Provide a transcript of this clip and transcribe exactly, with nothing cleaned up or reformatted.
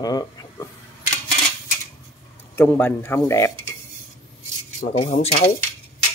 Đó. Trung bình, không đẹp mà cũng không xấu.